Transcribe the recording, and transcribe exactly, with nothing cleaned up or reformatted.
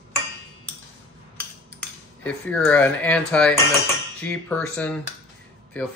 If you're an anti-M S G person, feel